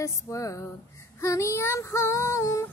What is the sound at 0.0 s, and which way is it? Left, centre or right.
Female singing, left.